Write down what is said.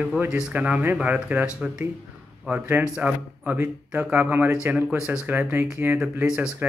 को, जिसका नाम है भारत के राष्ट्रपति। और फ्रेंड्स, आप अभी तक आप हमारे चैनल को सब्सक्राइब नहीं किए हैं तो प्लीज़ सब्सक्राइब।